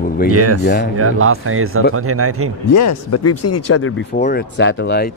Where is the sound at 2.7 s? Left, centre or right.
Left.